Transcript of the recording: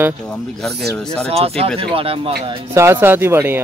तो हम भी घर गए हुए, सारे छुट्टी पे थे। साथ साथ ही बढ़े हैं।